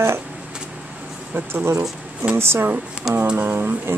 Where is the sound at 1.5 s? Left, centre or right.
Right.